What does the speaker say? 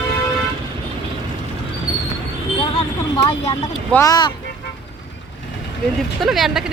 వా, మేము తిప్పుతున్నాం ఎండకి.